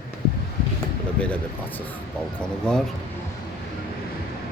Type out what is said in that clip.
Burada belə bir açıq balkonu var.